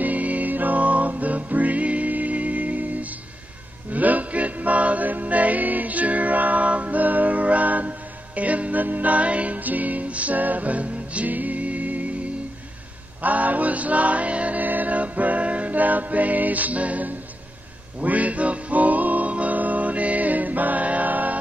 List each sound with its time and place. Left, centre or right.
0.0 s music: right
11.2 s music: right
13.2 s music: right